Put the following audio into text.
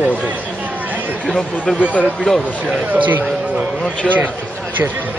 Vuoto, perché non potrebbe fare il pilota se ha paura del vuoto, non ce l'ha. Certo, certo.